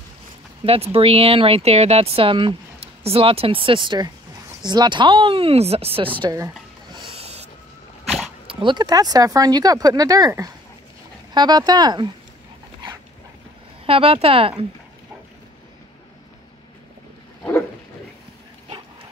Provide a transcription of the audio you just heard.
That's Brienne right there. That's Zlatan's sister. Zlatan's sister. Look at that, Saffron. You got put in the dirt. How about that? How about that?